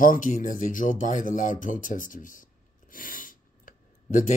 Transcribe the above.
Honking as they drove by the loud protesters. The